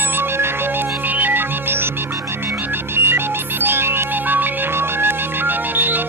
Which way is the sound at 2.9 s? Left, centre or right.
Right.